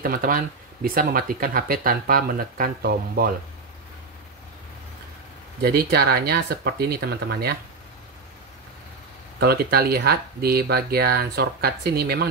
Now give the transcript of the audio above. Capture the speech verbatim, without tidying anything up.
Teman-teman bisa mematikan H P tanpa menekan tombol. Jadi caranya seperti ini teman-teman ya. Kalau kita lihat di bagian shortcut sini memang